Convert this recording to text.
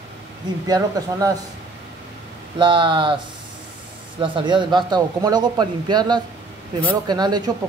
Limpiar lo que son las salidas del vástago. ¿Cómo lo hago para limpiarlas? Primero que nada le echo.